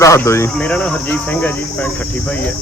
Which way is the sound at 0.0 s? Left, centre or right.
Centre.